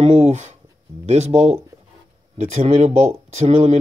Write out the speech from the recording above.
Remove this bolt, the 10 millimeter